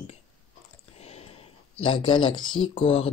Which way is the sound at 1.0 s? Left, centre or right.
Left.